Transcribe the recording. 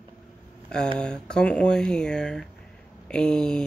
Come on here and